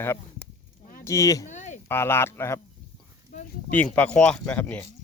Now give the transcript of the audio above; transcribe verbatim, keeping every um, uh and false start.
นะครับ จีปลาลาดนะครับ ปิ้งปลาคอนะครับนี่